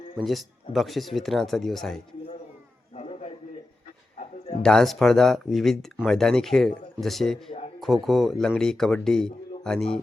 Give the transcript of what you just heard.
म्हणजेच बक्षीस वितरणाचा दिवस आहे. डान्स स्पर्धा, विविध मैदानी खेळ जसे खो खो, लंगडी, कबड्डी आणि.